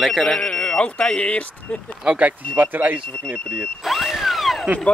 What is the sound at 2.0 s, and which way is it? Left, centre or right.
Speech, right.